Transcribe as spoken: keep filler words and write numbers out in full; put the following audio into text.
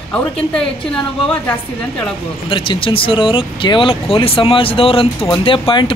ಅವ್ರಿಗಿಂತ ಹೆಚ್ಚಿನ ಅನುಭವ ಜಾಸ್ತಿ ಇದೆ ಅಂತ ಹೇಳಬಹುದು. ಅಂದ್ರೆ ಚಿಂಚನಸೂರ್ ಅವರು ಕೇವಲ ಕೋಲಿ ಸಮಾಜದವ್ರಂತ ಒಂದೇ ಪಾಯಿಂಟ್.